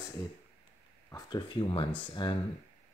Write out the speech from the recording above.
It after a few months, and